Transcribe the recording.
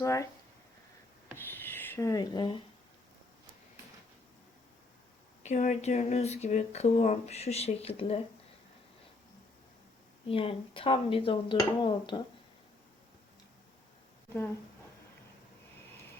Var. Şöyle. Gördüğünüz gibi kıvam şu şekilde. Yani tam bir dondurma oldu.